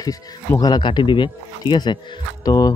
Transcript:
मोकाला কাটি দিবে, ঠিক আছে। তো।